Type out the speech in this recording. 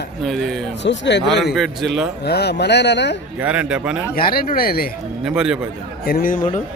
ఇది చూసుకో ఎద్దులని. నారాయణపేట జిల్లా. మన గ్యారంటీ పని? గ్యారెంటీ ఉన్నాయి. నెంబర్ చెప్పైతే. 83.